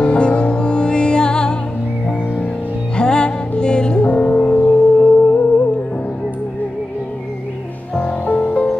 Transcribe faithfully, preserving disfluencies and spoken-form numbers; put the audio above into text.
Halleluja. Halleluja.